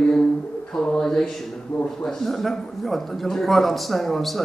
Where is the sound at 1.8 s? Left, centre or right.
Centre.